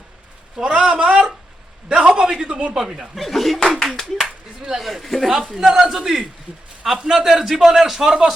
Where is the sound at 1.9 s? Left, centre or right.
Right.